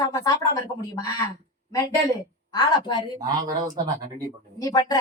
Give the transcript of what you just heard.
சாப்பிடாம இருக்க முடியுமா? மெண்டலு ஆளை பாரு. நான் விரதத்தை நான் கண்டினியூ பண்ணுவேன். நீ பண்ற.